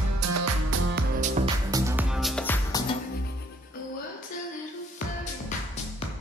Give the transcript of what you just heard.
The world's a little blurry.